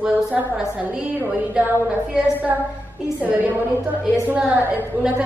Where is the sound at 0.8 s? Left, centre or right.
Right.